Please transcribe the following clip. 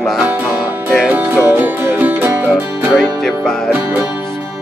My heart and soul as if the great divide would.